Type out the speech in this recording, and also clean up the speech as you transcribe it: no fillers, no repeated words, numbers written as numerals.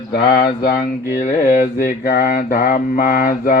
Cittasaṅkilesikā dhammā.